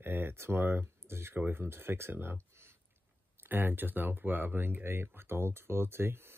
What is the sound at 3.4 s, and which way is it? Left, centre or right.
Speech, right.